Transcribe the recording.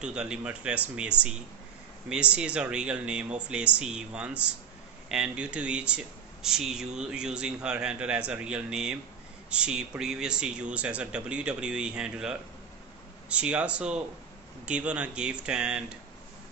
To the Limitless Macy. Macy is a real name of Lacey Evans, and due to which she using her handle as a real name she previously used as a WWE handler. She also given a gift and.